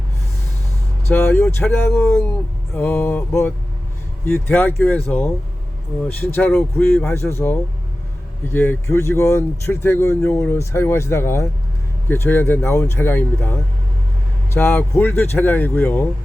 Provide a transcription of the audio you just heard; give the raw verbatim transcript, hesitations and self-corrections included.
자, 이 차량은 어 뭐 이 대학교에서 어 신차로 구입하셔서 이게 교직원 출퇴근용으로 사용하시다가 이게 저희한테 나온 차량입니다. 자, 골드 차량이고요.